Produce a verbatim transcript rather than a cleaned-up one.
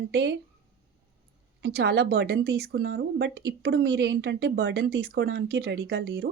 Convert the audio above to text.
అంటే చాలా బర్డెన్ తీసుకున్నారు. బట్ ఇప్పుడు మీరేంటంటే బర్డెన్ తీసుకోవడానికి రెడీగా లేరు.